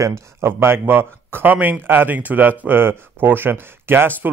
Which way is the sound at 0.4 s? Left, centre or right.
Right.